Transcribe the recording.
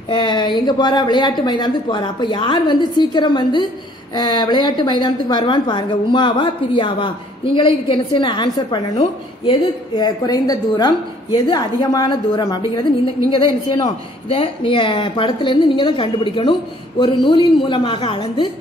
எங்கே போகிறா? விளையாட்டு மைதானத்துக்கு போகிறா. அப்போ யார் வந்து சீக்கிரம் வந்து விளையாட்டு மைதானத்துக்கு வருவான்னு பாருங்க. உமாவா பிரியாவா? நீங்களே இதுக்கு என்ன செய்யணும்? ஆன்சர் பண்ணணும். எது குறைந்த தூரம், எது அதிகமான தூரம் அப்படிங்கிறது நீங்கள் தான் என்ன செய்யணும்? இதை நீங்கள் படத்துலேருந்து நீங்கள் தான் கண்டுபிடிக்கணும். ஒரு நூலின் மூலமாக அளந்து.